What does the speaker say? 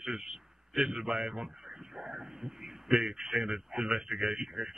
This is a bad one. Big extended investigation here.